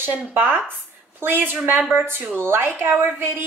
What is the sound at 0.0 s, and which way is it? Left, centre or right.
A woman's voice, right.